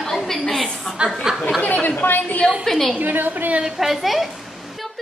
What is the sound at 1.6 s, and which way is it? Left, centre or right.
Chatter, left.